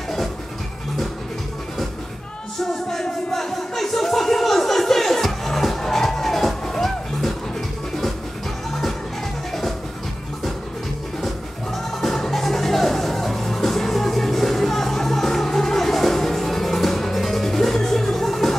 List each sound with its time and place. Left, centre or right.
2.6 s music: centre
9.5 s music: centre
11.1 s music: centre